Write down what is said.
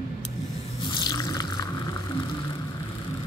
(no speech)